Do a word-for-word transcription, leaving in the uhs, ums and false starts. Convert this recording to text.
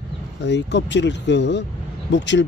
이 껍질을 그 목질.